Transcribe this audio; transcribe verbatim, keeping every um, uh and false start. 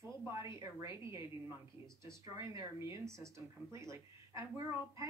Full body irradiating monkeys, destroying their immune system completely. And we're all paying.